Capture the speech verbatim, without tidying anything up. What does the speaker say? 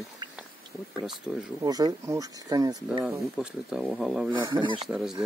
Вот простой жук. Уже мушки конец. Да, ну после того головля, конечно, разделяет.